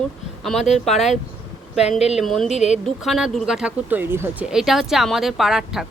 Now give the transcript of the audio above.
আমাদের পাড়ায় প্যান্ডেল মন্দিরে দুখানা দুর্গা ঠাকুর তৈরি হচ্ছে। এটা হচ্ছে আমাদের পাড়ার ঠাকুর।